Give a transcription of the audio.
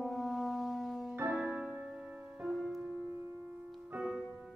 (no speech)